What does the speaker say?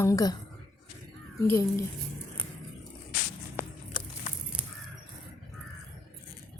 அங்கே இங்கே இங்கே.